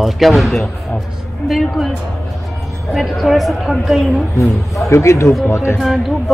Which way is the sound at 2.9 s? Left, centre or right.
Centre.